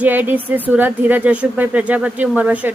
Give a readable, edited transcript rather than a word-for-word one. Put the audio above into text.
GIDC Surat, ધીરજ અશોકભાઈ પ્રજાપતિ, ઉંમર વર્ષ.